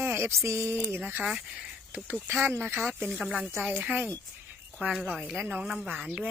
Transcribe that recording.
FC นะคะ ทุกๆท่านนะคะ เป็นกำลังใจให้ ควานหลอยและน้องน้ำหวานด้วย